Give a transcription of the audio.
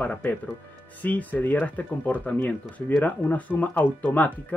Para Petro si se diera este comportamiento, si hubiera una suma automática.